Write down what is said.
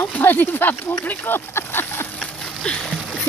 Pode ir para público.